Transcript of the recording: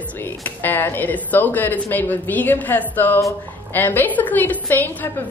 This week, and it is so good. It's made with vegan pesto and basically the same type of